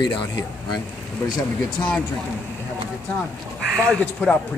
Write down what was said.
Out here, right? Everybody's having a good time, drinking, having a good time. Fire gets put out pretty.